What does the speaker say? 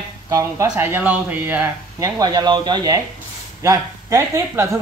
Còn có xài Zalo thì nhắn qua Zalo cho dễ. Rồi kế tiếp là thương.